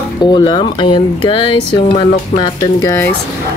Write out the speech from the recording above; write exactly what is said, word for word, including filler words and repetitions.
Ulam. Ayan guys, yung manok natin guys.